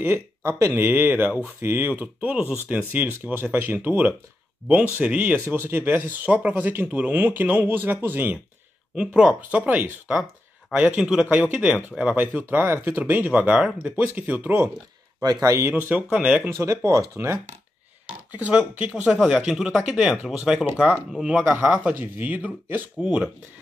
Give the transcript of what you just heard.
E a peneira, o filtro, todos os utensílios que você faz tintura, bom seria se você tivesse só para fazer tintura, um que não use na cozinha. Um próprio, só para isso, tá? Aí a tintura caiu aqui dentro, ela vai filtrar, ela filtra bem devagar. Depois que filtrou, vai cair no seu caneco, no seu depósito, né? O que que você vai fazer? A tintura está aqui dentro, você vai colocar numa garrafa de vidro escura.